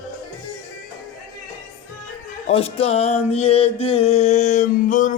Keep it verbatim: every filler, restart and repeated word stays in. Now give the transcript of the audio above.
Aşktan yedim.